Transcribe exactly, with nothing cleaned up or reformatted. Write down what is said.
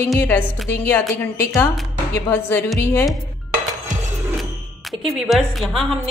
देंगे, रेस्ट देंगे आधे घंटे का, ये बहुत ज़रूरी है। देखिए व्यूअर्स, यहाँ हमने।